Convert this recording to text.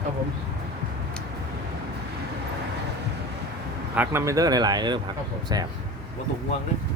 ครับผม ผักนำไปเด้อหลายๆเด้อผัก ครับผม แซ่บ บ่ต้องห่วงเด้อ